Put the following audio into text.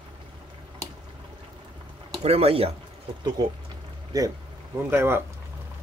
これはまあいいや。ほっとこう。で、問題は、